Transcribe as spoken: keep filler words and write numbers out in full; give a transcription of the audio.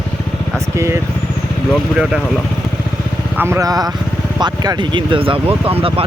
আজকের ব্লগ ভিডিওটা হলো আমরা পাটকাঠি কিনতে যাব। তো আমরা পাট।